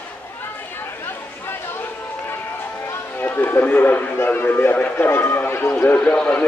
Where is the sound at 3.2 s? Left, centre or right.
Left.